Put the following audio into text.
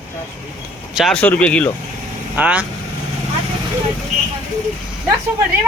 400 રૂપિયા કિલો. હા. 10 ઉપર.